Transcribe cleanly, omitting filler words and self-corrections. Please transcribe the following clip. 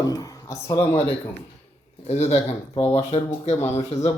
আসসালামু আলাইকুম। এই যে দেখেন, প্রবাসের বুকে মানুষের যে।